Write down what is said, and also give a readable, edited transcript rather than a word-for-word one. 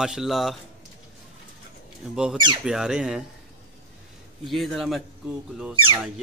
माशाल्लाह बहुत ही प्यारे हैं। ये ज़रा मैं को क्लोज, हाँ। ये।